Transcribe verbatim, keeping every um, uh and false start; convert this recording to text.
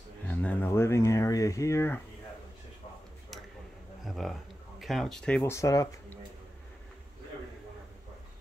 And then the living area here. Have a couch table set up.